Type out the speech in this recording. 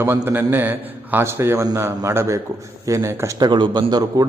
ಭಗವಂತನನ್ನೇ ಆಶ್ರಯವನ್ನು ಮಾಡಬೇಕು. ಏನೇ ಕಷ್ಟಗಳು ಬಂದರೂ ಕೂಡ.